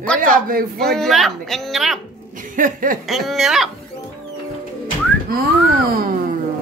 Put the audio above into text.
Kɔtɔ. Ngrap, ngrap, ngrap.